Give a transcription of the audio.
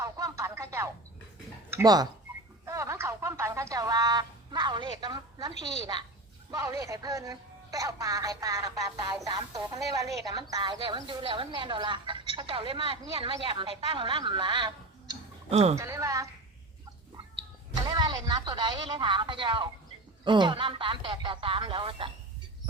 เข้าความฝันเขาเจ้า บ่ เออ มันเข้าความฝันเขาเจ้าว่ามาเอาเลขน้ำพีน่ะบ่เอาเลขให้เพิ่นไปเอาปลาให้ปลากับปลาตายสามตัวเพิ่นเลยว่าเลขน่ะมันตายแล้วมันอยู่แล้วมันแม่นแล้วล่ะเขาเจ้าเลยมาเฮียนมาย่ำให้ฟังนำนะ เออ ก็เลยว่าเล่นนะตัวใดเลยถามเขาเจ้า เออ เจ้านำ3883แล้วว่าซั่น